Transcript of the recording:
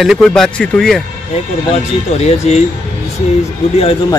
पहले कोई बातचीत हुई है? एक और बातचीत हो रही है जी, इसी गुड़िया जो।